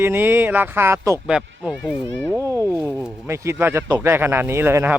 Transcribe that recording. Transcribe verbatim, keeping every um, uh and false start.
ปีนี้ราคาตกแบบโอ้โห ไม่คิดว่าจะตกได้ขนาดนี้เลยนะครับ